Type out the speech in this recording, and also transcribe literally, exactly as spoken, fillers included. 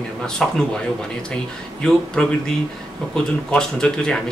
सक्नुभयो भने चाहिँ यो प्रविधिको जुन कस्ट हुन्छ त्यो चाहिँ हामी।